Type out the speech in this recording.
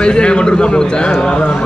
இருந்திருக்கும்னு நினைச்சேன்.